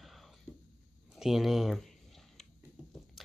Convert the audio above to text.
Tiene.